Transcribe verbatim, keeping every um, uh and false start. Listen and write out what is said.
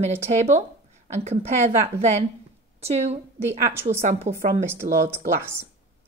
In a table and compare that then to the actual sample from Mister Lord's glass.